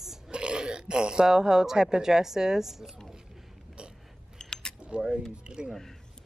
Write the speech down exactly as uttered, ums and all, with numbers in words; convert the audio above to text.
Boho type of dresses. Why are you spitting on me?